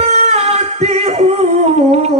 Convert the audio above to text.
Hu.